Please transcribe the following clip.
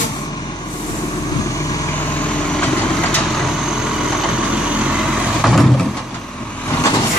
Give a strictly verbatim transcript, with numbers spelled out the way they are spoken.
(no speech)